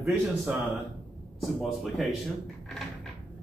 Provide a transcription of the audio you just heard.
Division sign to multiplication.